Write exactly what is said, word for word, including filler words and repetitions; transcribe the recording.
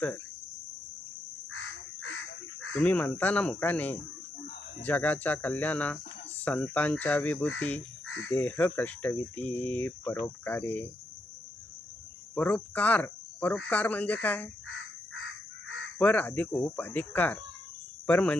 तर तुम्ही म्हणता ना मुखाने, जगाच्या कल्याणा संतांच्या विभूती देह कष्टविती परोपकारे. परोपकार, परोपकार म्हणजे काय? पर अधिक उप अधिकार. पर म्हणजे.